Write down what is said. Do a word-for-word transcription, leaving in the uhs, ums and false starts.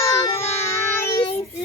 Guys.